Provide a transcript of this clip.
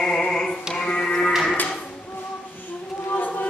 Господи.